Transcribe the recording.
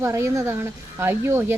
പറയുന്നതാണ്. അയ്യോ,